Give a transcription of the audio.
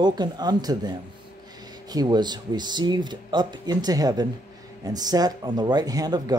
Spoken unto them, he was received up into heaven and sat on the right hand of God.